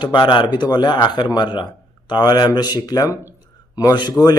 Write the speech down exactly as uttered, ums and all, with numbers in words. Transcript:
বার আরবিতে বলে আখের মাররা। তাহলে আমরা শিখলাম মশগুল।